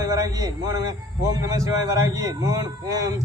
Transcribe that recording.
வராகியே நமோ நம. ஓம் நம சிவாய வராகியே நமோ நம.